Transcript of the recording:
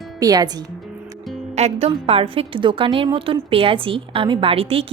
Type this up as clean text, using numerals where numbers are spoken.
পেঁয়াজি। একদম পারফেক্ট দোকানের মতন পেঁয়াজি আমি বাড়িতেই।